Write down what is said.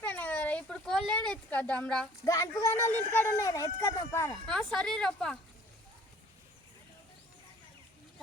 ఇప్పుడు కోళ్ళేడు ఎత్తుకద్దాం రా. గనుపుగానే వాళ్ళు ఇంటికాడ ఉన్నాయి, ఎత్తుకద్దాం పారా. సరే రప్పా.